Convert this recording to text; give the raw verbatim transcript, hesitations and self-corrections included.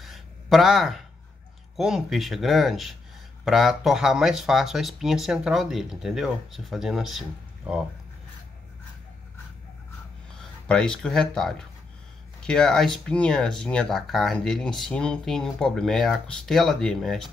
Pra, como o peixe é grande, pra torrar mais fácil a espinha central dele, entendeu? Você fazendo assim, ó. Pra isso que o retalho. Porque a espinhazinha da carne dele em si não tem nenhum problema, é a costela dele, é a